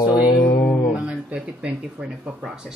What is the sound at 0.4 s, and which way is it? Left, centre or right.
Music, left.